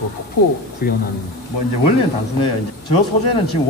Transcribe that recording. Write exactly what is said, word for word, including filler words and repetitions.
폭포 구현하는. 뭐 이제 원리는 단순해요. 이제 저 소재는 지금.